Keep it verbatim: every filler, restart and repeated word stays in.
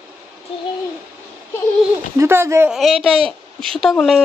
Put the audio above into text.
জুতা যে এটা সুতাগুলো।